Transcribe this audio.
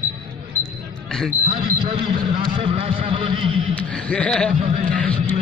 ہاں جی، چوہدری ناصر بلال صاحب ولوں جی۔